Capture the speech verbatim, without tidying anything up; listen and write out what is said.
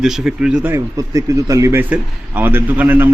নিজস্ব ফ্যাক্টরি জুতা এবং প্রত্যেকটি জুতা লিভাইসের। আমাদের দোকানের নাম।